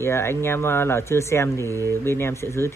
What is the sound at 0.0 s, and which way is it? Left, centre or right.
Speech, centre.